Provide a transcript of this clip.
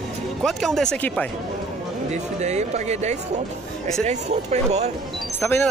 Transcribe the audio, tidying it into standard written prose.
Quanto que é um desse aqui, pai? Desse daí eu paguei 10 conto. É 10 conto pra ir embora. Você tá vendendo?